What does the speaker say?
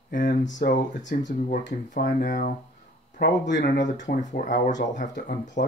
And so it seems to be working fine now. Probably in another 24 hours I'll have to unplug.